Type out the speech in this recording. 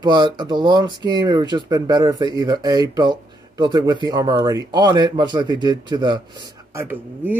But the long scheme, it would just been better if they either A, built it with the armor already on it, much like they did to the, I believe